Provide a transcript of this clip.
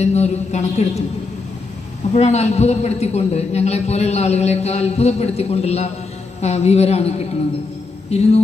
എന്നൊരു കണക്കെടുത്തു. അപ്പോഴാണ് അത്ഭുതപ്പെടുത്തിക്കൊണ്ട്, ഞങ്ങളെപ്പോലെയുള്ള ആളുകളെയൊക്കെ അത്ഭുതപ്പെടുത്തിക്കൊണ്ടുള്ള വിവരമാണ് കിട്ടുന്നത്.